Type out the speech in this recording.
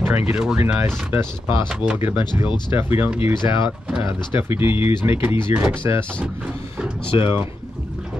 Try and get it organized as best as possible, get a bunch of the old stuff we don't use out, the stuff we do use, make it easier to access. So.